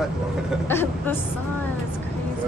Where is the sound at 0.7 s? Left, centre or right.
Centre.